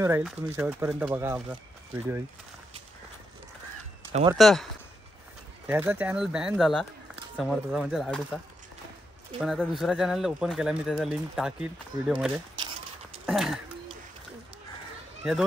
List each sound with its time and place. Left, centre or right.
0.0 s speech: centre
4.1 s speech: centre
4.4 s speech: centre
5.7 s speech: centre
9.4 s speech: centre